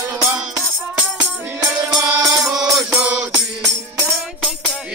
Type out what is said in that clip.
Il est le royaume aujourd'hui.